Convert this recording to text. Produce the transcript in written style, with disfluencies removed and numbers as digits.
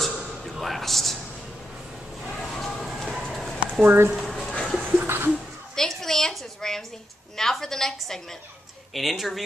You're last. Word. Thanks for the answers, Ramsey. Now for the next segment. An interview.